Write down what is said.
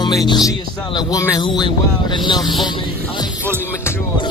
Me. She a solid woman who ain't wild enough for me. I ain't fully mature.